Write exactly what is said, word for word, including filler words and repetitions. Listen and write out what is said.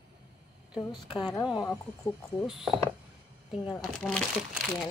Terus sekarang mau aku kukus, tinggal aku masukin.